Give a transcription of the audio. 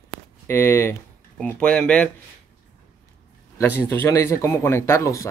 Como pueden ver, las instrucciones dicen cómo conectarlos.